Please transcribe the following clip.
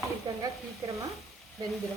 பீர்க்கங்காய் சீக்கிரமாக வெந்துடும்.